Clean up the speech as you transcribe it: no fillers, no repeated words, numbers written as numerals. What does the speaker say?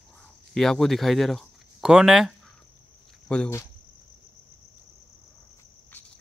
ये आपको दिखाई दे रहा हो, कौन है वो देखो।